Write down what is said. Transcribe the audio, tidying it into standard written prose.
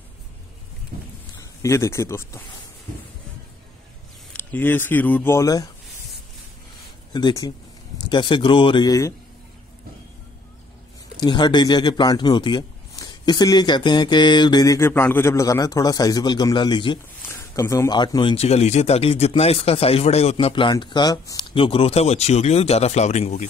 ये देखिए दोस्तों, ये इसकी रूट बॉल है, देखिए कैसे ग्रो हो रही है। ये हर डेलिया के प्लांट में होती है, इसलिए कहते हैं कि डेलिया के प्लांट को जब लगाना है थोड़ा साइजेबल गमला लीजिए, कम से कम 8-9 इंची का लीजिए, ताकि जितना इसका साइज बढ़ेगा उतना प्लांट का जो ग्रोथ है वो अच्छी होगी और ज़्यादा फ्लावरिंग होगी।